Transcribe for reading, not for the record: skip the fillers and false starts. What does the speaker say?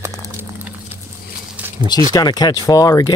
And she's going to catch fire again.